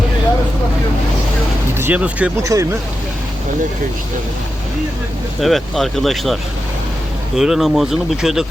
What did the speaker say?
Gideceğimiz köy bu köy mü? Kaleköy işte. Evet arkadaşlar. Öğle namazını bu köyde.